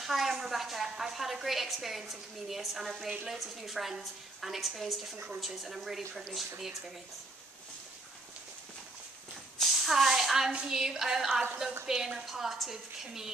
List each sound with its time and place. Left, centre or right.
0.0 s a woman's voice: centre
5.1 s a woman's voice: right
5.4 s a woman's voice: centre
9.6 s a sound: centre
10.7 s a woman's voice: centre